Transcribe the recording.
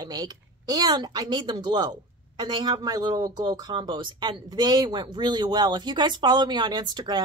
I make, and I made them glow. And they have my little glow combos, and they went really well. If you guys follow me on Instagram,